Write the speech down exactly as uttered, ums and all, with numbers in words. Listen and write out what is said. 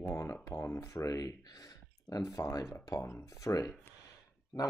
one upon three, and five upon three. Now